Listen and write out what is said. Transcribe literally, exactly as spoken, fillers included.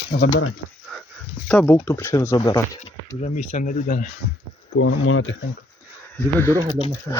Забирай. Та був тут чим забирати. Вже місця не людяне. Можна тихенько. Диви, дорога для машин.